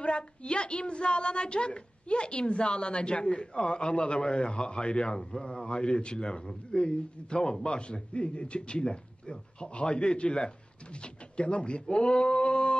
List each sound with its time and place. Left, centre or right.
0.0 s speech: left